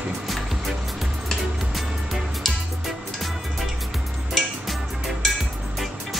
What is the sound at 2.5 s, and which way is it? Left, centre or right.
Music, centre.